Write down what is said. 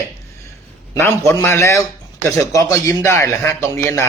น้ำฝนมาแล้วเกษตรกรก็ยิ้มได้แหละฮะตรงนี้นะ